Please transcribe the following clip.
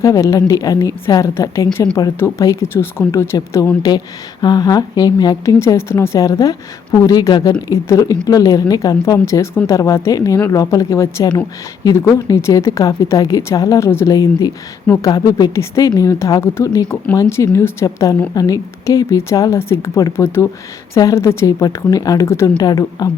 వెళ్ళండి అని శారద టెన్షన్ పడుతూ పైకి చూసుకుంటూ చెప్తూ ఉంటే, ఆహా ఏం యాక్టింగ్ చేస్తున్నావు శారద, పూరి గగన్ ఇద్దరు ఇంట్లో లేరని కన్ఫర్మ్ చేసుకున్న తర్వాతే నేను లోపలికి వచ్చాను. ఇదిగో నీ చేతి కాఫీ తాగి చాలా రోజులయ్యింది, నువ్వు కాఫీ పెట్టిస్తే నేను తాగుతూ నీకు మంచి న్యూస్ చెప్తాను అని కేపీ చాలా సిగ్గుపడిపోతూ శారద చేయి పట్టుకుని అడుగుతుంటాడు.